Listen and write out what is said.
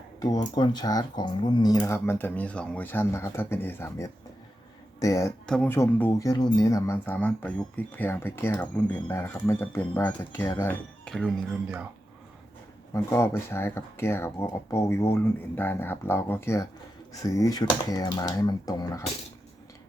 ตัวก้นชาร์จของรุ่นนี้นะครับ มันจะมี 2 เวอร์ชันนะครับ ถ้าเป็น A3s แต่ถ้าผู้ชมดูแค่รุ่นนี้นะมันสามารถประยุกต์พลิกแพลงไปแก้กับรุ่นอื่นได้นะครับ ไม่จำเป็นว่าจะแก้ได้แค่รุ่นนี้รุ่นเดียว มันก็ไปใช้กับแก้กับพวก oppo vivo รุ่นอื่นได้นะครับ เราก็แค่ซื้อชุดแพรมาให้มันตรงนะครับ